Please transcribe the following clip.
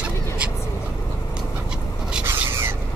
Литерацию.